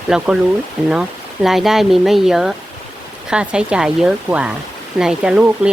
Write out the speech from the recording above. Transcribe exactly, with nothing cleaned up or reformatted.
เราก็รู้เนาะรายได้มีไม่เยอะ ค่าใช้จ่ายเยอะกว่า ไหนจะลูกเรียน